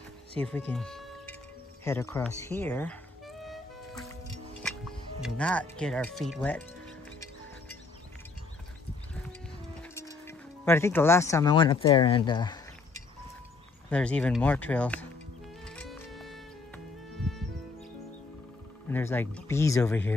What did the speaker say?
See if we can head across here and not get our feet wet. But I think the last time I went up there and there's even more trails. And there's like bees over here.